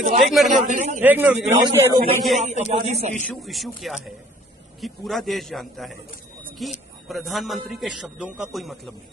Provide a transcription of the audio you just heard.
एक मिनट, एक minute. Issue क्या है कि पूरा देश जानता है कि प्रधानमंत्री के शब्दों का कोई मतलब नहीं।